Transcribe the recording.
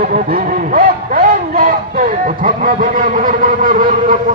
দিন। ছাতনা থেকে মুকুটমণিপুর রেল।